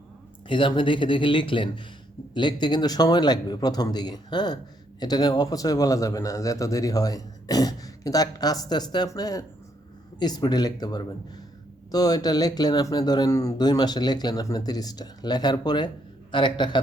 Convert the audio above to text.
এই যে আপনি দেখে দেখে লিখলেন, লিখতে কিন্তু সময় লাগবে প্রথম দিকে, হ্যাঁ, এটাকে অপচয় বলা যাবে না যে এত দেরি হয়, কিন্তু আস্তে আস্তে আপনি স্পিডে লিখতে পারবেন। তো এটা লিখলেন আপনি, ধরেন 2 মাসে লিখলেন আপনি 30টা, লেখার পরে আরেকটা খাতা।